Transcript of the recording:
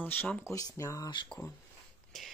Малышам вкусняшку.